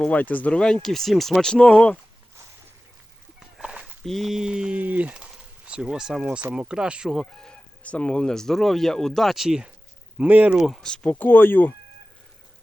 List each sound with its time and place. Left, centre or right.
0.1 s speech: left
0.5 s speech: centre
3.6 s horse: centre
4.0 s a sound: centre
4.3 s speech: centre
7.1 s speech: centre
7.5 s speech: left; by 9.7 s centre
10.2 s speech: right
10.6 s speech: centre
10.8 s speech: centre
11.1 s speech: left